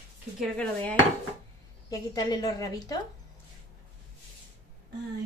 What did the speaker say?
Que quiero que lo veáis. Voy a quitarle los rabitos. Ay.